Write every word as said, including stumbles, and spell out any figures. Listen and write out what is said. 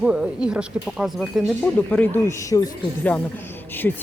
Іграшки показувати не буду, перейду щось тут гляну, що.